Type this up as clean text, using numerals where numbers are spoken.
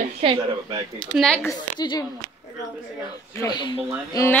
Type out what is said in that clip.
Okay. Next, did you? Okay.